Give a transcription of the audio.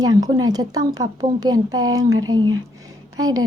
อย่างคุณอาจจะต้องปรับปรุงเปลี่ยนแปลงอะไรเงี้ยไพ่ The